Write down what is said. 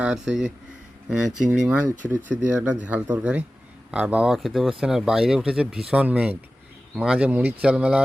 আর সেই চিংড়ি মাছ উচ্ছে টুচ্ছে দিয়ে একটা ঝাল তরকারি। আর বাবা খেতে বসছেন। আর বাইরে উঠেছে ভীষণ মেঘ। মা যে মুড়ির চাল মেলা।